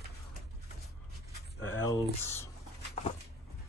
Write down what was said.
The L's.